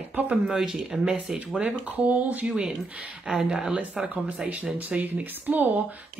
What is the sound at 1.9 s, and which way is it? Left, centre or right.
Speech, right.